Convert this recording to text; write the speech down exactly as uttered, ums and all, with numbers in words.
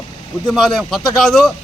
ఉద్యమాలు ఏం కొత్త కాదు.